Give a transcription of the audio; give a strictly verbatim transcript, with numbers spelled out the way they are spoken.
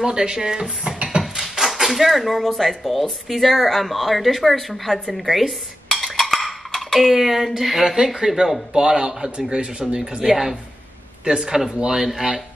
Normal dishes. These are our normal size bowls. These are um, our dishware is from Hudson Grace. And and I think Crate and Barrel bought out Hudson Grace or something because they yeah. have this kind of line at